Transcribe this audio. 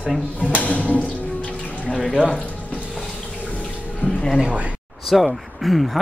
Thing. There we go. Anyway, so.